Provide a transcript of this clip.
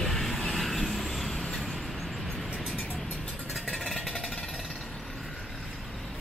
(no speech)